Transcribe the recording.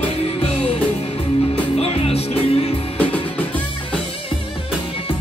You go. All right, Stevie.